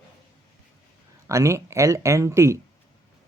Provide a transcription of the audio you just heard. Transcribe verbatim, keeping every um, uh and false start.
आणि L N T.